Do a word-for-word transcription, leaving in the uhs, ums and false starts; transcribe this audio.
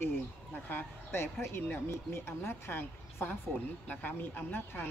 เองนะคะ แต่พระอินทร์เนี่ยมีมีอำนาจทางฟ้าฝนนะคะ มีอำนาจทาง